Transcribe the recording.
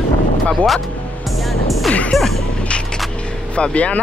Fab what? Fabiana. Fabiana.